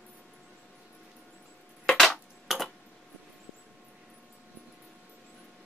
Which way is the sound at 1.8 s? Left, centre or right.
Centre.